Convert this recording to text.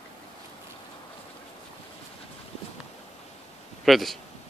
Pēteris.